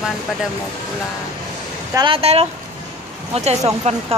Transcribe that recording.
Pada mau pulang. 得啦，得咯，我真係想瞓覺。